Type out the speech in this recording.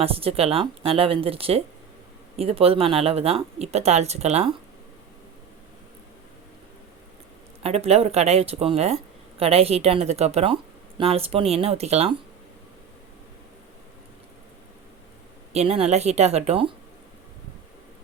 மசிச்சுக்கலாம். நல்லா வெந்துருச்சு. இது போதுமான அளவு தான். இப்போ தாளிச்சுக்கலாம். அடுப்பில் ஒரு கடாய் வச்சுக்கோங்க. கடாய் ஹீட் ஆனதுக்கப்புறம் 4 ஸ்பூன் எண்ணெய் ஊற்றிக்கலாம். எண்ணெய் நல்லா ஹீட் ஆகட்டும்.